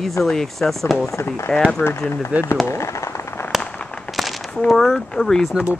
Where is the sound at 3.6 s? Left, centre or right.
Centre.